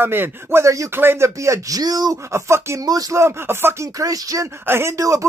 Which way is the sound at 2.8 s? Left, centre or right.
Right.